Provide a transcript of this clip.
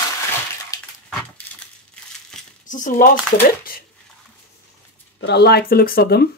This is the last of it, but I like the looks of them.